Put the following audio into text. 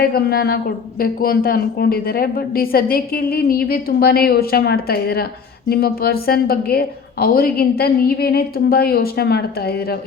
ಗಮನನ ಕೊಡಬೇಕು ಅಂತ ಅಂದ್ಕೊಂಡಿದ್ದಾರೆ. ಬಟ್ ಈ ಸದ್ಯಕ್ಕೆ ಇಲ್ಲಿ ನೀವೇ ತುಂಬಾ ಯೋಚನೆ ಮಾಡ್ತಾ ಇದ್ದೀರಾ ನಿಮ್ಮ ಪರ್ಸನ್ ಬಗ್ಗೆ. ಅವರಿಗಿಂತ ನೀವೇನೇ ತುಂಬ ಯೋಚನೆ ಮಾಡ್ತಾ ಇದ್ದೀರಾ.